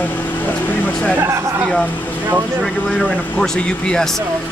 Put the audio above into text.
That's pretty much that. This is the voltage regulator and of course a UPS.